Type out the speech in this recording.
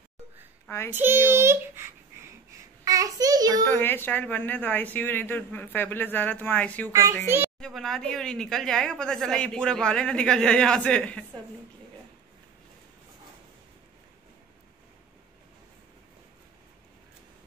I see you. I see you. तो hair style बनने दो, ICU नहीं तो फैबुलस ज़ारा तुम्हारा ICU कर देंगे। जो बना रही है और ये निकल जाएगा, पता चला ये पूरा बाल ना निकल जाए यहाँ से। सब निकलेगा।